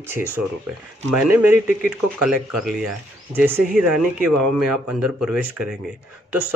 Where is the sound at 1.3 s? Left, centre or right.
Centre.